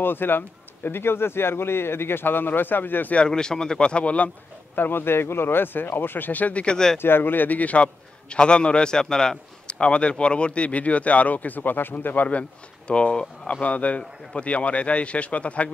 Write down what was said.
বলছিলাম, এদিকেও যে চেয়ারগুলি এদিকে সাজানো রয়েছে, আমি যে চেয়ারগুলি সম্বন্ধে কথা বললাম তার মধ্যে এগুলো রয়েছে। অবশ্য শেষের দিকে যে চেয়ারগুলি এদিকে সব সাজানো রয়েছে, আপনারা আমাদের পরবর্তী ভিডিওতে আরও কিছু কথা শুনতে পারবেন। তো আপনাদের প্রতি আমার এটাই শেষ কথা থাকবে।